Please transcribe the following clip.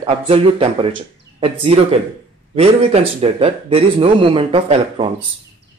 Absolute temperature at 0 Kelvin, where we consider that there is no movement of electrons.